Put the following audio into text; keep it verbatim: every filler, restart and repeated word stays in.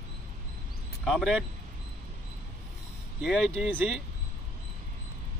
Comrade, AITC.